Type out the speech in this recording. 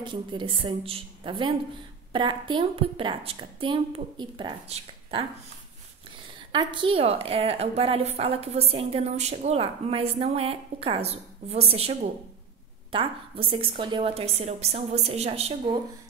Que interessante, tá vendo? Tempo e prática, tempo e prática, tá? Aqui, ó, o baralho fala que você ainda não chegou lá, mas não é o caso. Você chegou, tá? Você que escolheu a terceira opção, você já chegou.